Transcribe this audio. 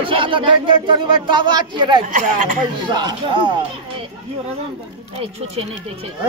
पैसा तऽ दैत दैत तोरी भाई तबा छियै राखि पैसा। छुछे नहि दै छै।